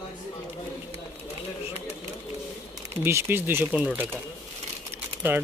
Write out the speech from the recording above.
20 piece 215 টাকা।